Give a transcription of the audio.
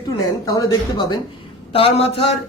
একটু নেন তাহলে দেখতে পাবেন তার মাথার।